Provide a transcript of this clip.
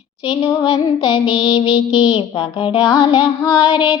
చెలువంత దేవికి పగడాల హారతి.